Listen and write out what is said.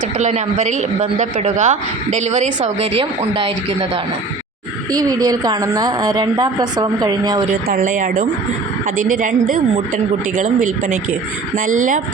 ുള്ള നമ്പറിൽ ബന്ധപ്പെടുക. ഡെലിവറി സൗകര്യം ഉണ്ടായിരിക്കുന്നതാണ്. ഈ വീഡിയോയിൽ കാണുന്ന രണ്ടാം പ്രസവം കഴിഞ്ഞ ഒരു തള്ളയാടും അതിന്റെ രണ്ട് മുട്ടൻകുട്ടികളും വിൽപ്പനയ്ക്ക്. നല്ല.